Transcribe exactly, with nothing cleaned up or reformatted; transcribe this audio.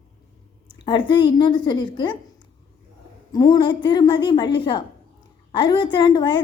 அடுத்தது இன்னொன்று சொல்லியிருக்கு. மூணு, திருமதி மல்லிகா, அறுபத்தி ரெண்டு வயது.